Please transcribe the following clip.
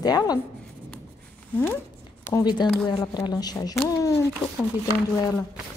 Dela? Convidando ela para lanchar junto, convidando ela.